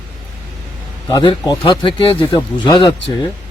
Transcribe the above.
তাদের কথা থেকে যেটা বোঝা যাচ্ছে।